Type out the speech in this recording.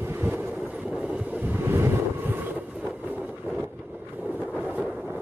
(no speech)